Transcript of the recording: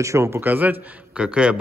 Хочу вам показать, какая